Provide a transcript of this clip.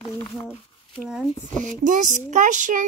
They help plants make Discussion.